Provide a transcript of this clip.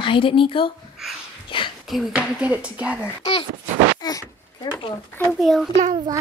Hide it, Niko? Yeah. Okay, we got to get it together. Careful. I will.